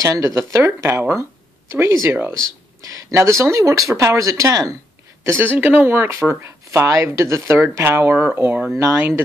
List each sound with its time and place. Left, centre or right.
0.0 s speech: right
2.8 s a sound: right
3.2 s speech: right
5.2 s speech: right